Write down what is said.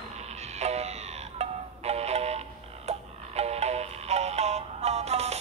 (no speech)